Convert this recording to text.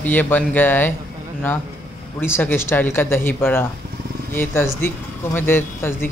ये बन गया है ना उड़ीसा के स्टाइल का दही बड़ा। ये तस्दीक को मैं दे तस्दीक।